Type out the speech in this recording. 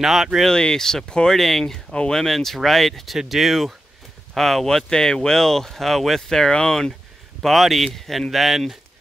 Not really supporting a woman's right to do what they will with their own body, and then